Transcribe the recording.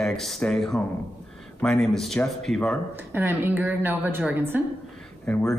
Stay Home. My name is Jeff Pivar. And I'm Inger Nova Jorgensen. And we're